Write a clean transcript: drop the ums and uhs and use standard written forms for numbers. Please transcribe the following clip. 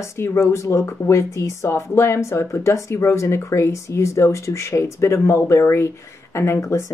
Dusty Rose look with the Soft Glam. So I put Dusty Rose in the crease, used those two shades, bit of Mulberry, and then Glisten.